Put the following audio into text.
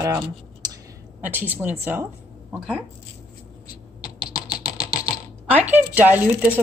A teaspoon itself, okay? I can dilute this,